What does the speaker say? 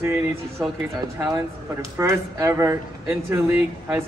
Opportunity to showcase our talents for the first ever Interleague High